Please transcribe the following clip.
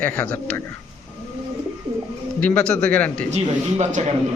1000 টাকা। ডিম বাচ্চাদের গ্যারান্টি? জি ভাই, ডিম বাচ্চা গ্যারান্টি।